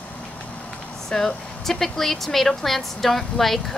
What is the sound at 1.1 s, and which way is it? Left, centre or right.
Speech, centre.